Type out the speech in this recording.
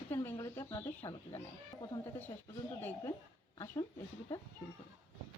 Kitchen বেঙ্গলিতে আপনাদের স্বাগত জানাই। প্রথম থেকে শেষ পর্যন্ত দেখবেন। আসুন রেসিপিটা শুরু করি।